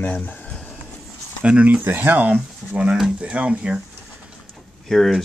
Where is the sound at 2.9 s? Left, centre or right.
Centre.